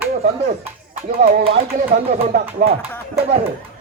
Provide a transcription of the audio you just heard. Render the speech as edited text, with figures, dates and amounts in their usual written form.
ஓ சந்தோஷ், இங்க வா, உன் வாழ்க்கையிலே சந்தோஷம் தான். வா, இந்த பாரு.